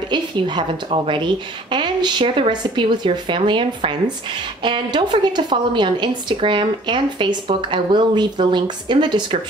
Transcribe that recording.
If you haven't already, and share the recipe with your family and friends. And don't forget to follow me on Instagram and Facebook. I will leave the links in the description.